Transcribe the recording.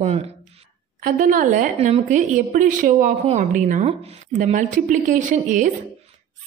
அதனால் நமக்கு எப்படி ஷோ ஆகும் அப்படின்னா, the multiplication is